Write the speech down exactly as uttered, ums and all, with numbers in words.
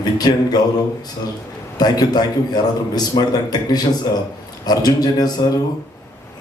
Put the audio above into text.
Vicky and Gaurav sir, thank you, thank you. ಯಾರಾದರೂ miss ಮಾಡಿದ technicians, Arjun Janya sir.